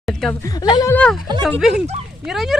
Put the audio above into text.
La la la. Kambing. Nyura nyura.